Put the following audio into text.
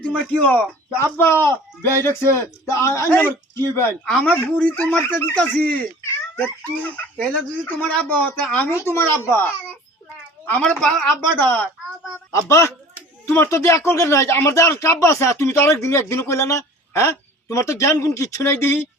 তোমার কি হয়? আব্বা বিয়াই রাখছে, তা আমি আমার কি ভাই? আমার বুড়ি তোমার তো দিতাছি, তে তুই এলে যদি তোমার আব্বা হয়, তা আমিও তোমার আব্বা। আমার আব্বা ডাক। আব্বা, তোমার তো দেয়া কলকাতা নাই, আমার তো আর আব্বা আছে, তুমি তো আরেকদিন একদিনও কইলা না। হ্যাঁ, তোমার তো জ্ঞান গুণ কিচ্ছু নাই দিহি।